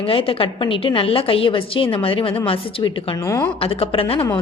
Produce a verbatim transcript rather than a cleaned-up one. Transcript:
வெங்காயத்தை கட் பண்ணிவிட்டு நல்லா கையை வச்சு இந்த மாதிரி வந்து மசிச்சு விட்டுக்கணும். அதுக்கப்புறம் தான் நம்ம.